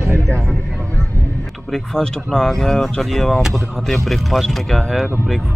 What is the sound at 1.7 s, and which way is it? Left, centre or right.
Speech, centre.